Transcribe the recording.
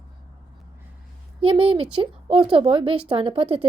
Yemeğim için orta boy 5 tane patates.